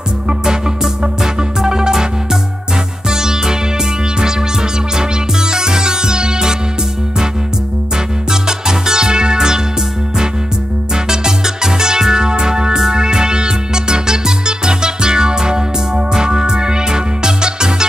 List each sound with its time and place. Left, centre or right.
1.2 s music: right
3.1 s music: centre
8.3 s music: right
11.1 s music: centre